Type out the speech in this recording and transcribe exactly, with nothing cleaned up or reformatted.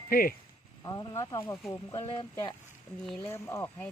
พี่ อ๋อเงาะทองผาภูมิก็เริ่มจะมีเริ่มออกให้